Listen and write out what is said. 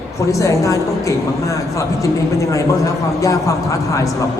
คนที่แสดงได้ต้องเก่งมากๆสำหรับพี่จิ๋มเองเป็นยังไงบ้างฮะความยากความท้าทายสำหรับ